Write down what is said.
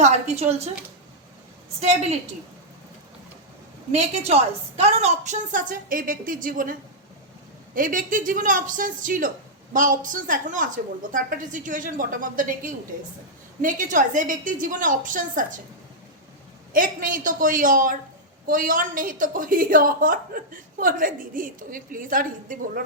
আর কি চলছে? Stability, make a choice. কারণ অপশনস আছে এই ব্যক্তির জীবনে। এই ব্যক্তির জীবনে অপশনস ছিল বা অপশনস এখনো আছে বলবো। Third party situation bottom of the ডেকেই উঠে এসেছে। Make a choice. এই ব্যক্তির জীবনে অপশনস আছে। एक नहीं तो कोई और, कोई और नहीं तो कोई और। বলবে, দিদি, তুমি প্লিজ আর হিন্দি বলো।